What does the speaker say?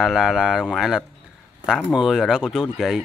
Là ngoại là 80 rồi đó cô chú anh chị.